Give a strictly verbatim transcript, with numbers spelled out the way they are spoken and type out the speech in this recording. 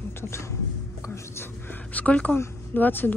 Вот тут, кажется. Сколько он? двадцать два.